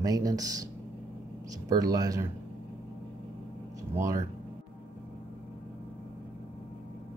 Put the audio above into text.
Maintenance, some fertilizer, some water.